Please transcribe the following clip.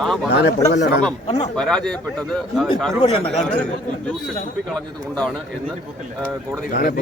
ശ്രമം പരാജയപ്പെട്ടത് ഷാരോൺ ജ്യൂസ് തുപ്പിക്കളഞ്ഞത് കൊണ്ടാണ് എന്ന് കോടതി കണ്ടെത്തി.